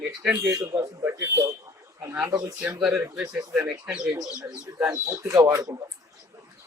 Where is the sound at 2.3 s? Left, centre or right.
Right.